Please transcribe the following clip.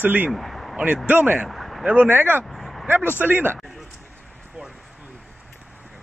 Celine. On je the man. Ne bi bilo njega, ne bi bilo Celina.